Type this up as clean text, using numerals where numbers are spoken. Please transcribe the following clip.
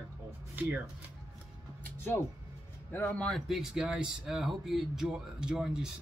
Of Fear. So that are my picks, guys. Hope you enjoyed this.